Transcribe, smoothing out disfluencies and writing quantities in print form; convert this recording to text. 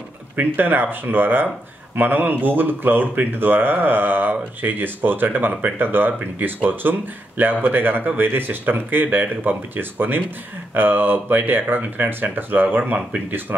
Print అనే option ద్వారా మనం Google cloud print ద్వారా షేర్ చేసుకోవచ్చు. అంటే మన ప్రింటర్ ద్వారా ప్రింట్ తీసుకోవచ్చు. లేకపోతే కనుక వేరే సిస్టమ్కి డైరెక్ట్గా పంపించేసుకొని బయట ఎక్కడ ఇంటర్నెట్ సెంటర్స్ ద్వారా కూడా మనం ప్రింట్ తీసుకునే.